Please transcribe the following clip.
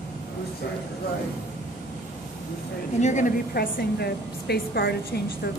And you're going to be pressing the space bar to change the